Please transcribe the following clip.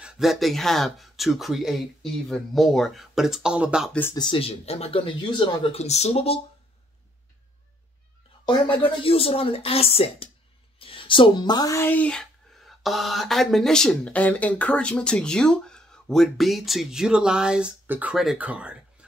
that they have to create even more. But it's all about this decision. Am I going to use it on a consumable or am I going to use it on an asset? So my admonition and encouragement to you would be to utilize the credit card.